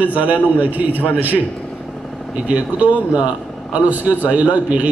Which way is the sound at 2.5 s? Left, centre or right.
Right.